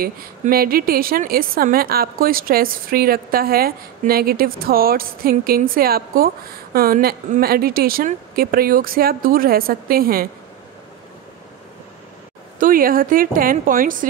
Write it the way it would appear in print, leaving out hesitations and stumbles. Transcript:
Meditation इस समय आपको स्ट्रेस फ्री रखता है। Negative thoughts, thinking से आपको मेडिटेशन के प्रयोग से आप दूर रह सकते हैं। तो यह थे 10 पॉइंट्स।